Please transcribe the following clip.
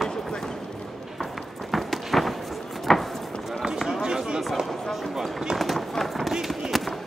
Ciśnij, ciśnij.